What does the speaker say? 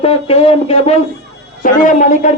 KM cables Kadiyam Manikanta.